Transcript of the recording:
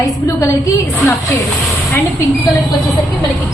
Ice blue colour కి snuff shade and pink colour కి వచ్చేసరికి మనకి.